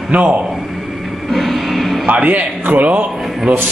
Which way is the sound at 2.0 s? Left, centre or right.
Right.